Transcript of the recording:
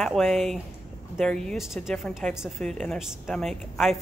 That way, they're used to different types of food in their stomach. I